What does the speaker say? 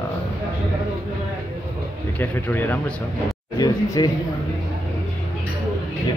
यो cafeteria राम्रो छ। यो चाहिँ। यो।